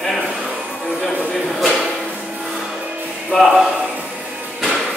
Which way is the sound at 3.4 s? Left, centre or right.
Centre.